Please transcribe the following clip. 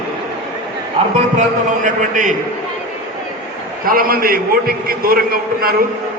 Urban ప్రాంతంలో ఉన్నటువంటి చాలా మంది ఓటింగ్కి దూరంగా ఉంటున్నారు.